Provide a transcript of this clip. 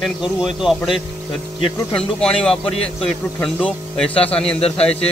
કરવું હોય તો આપણે જેટલું ઠંડુ પાણી વાપરીએ તો એટલું ઠંડો અહેસાસ આની અંદર થાય છે.